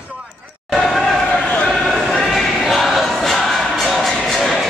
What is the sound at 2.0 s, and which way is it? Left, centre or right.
Music, centre.